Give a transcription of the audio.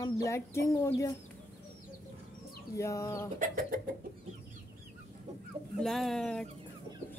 Black king हो गया या ब्लैक।